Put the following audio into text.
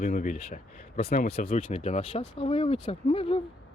Більше. Проснемося в звичний для нас час, а виявиться, ми вже